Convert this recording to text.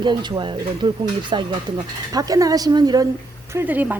굉장히 좋아요. 이런 돌콩 잎사귀 같은 거. 밖에 나가시면 이런 풀들이 많이.